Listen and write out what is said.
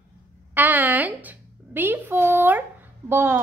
Ant, B for ball.